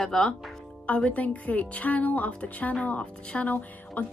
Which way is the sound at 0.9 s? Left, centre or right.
Left.